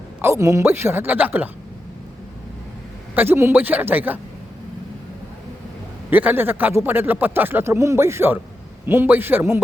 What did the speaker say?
अहो, मुंबई शहरातला दाखला कशी मुंबई शहरात आहे का? एखाद्याचा काजूपाड्यातला पत्ता असला तर मुंबई शहर, मुंबई शहर, मुंबई.